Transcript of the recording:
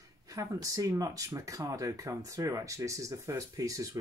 Haven't seen much Mikado come through actually. This is the first pieces